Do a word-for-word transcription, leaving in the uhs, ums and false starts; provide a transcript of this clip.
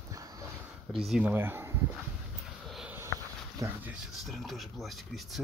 Резиновая. Так, здесь с этой стороны тоже пластик весь целый.